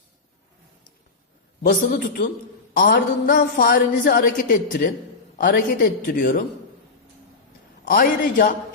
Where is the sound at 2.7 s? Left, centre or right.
Left.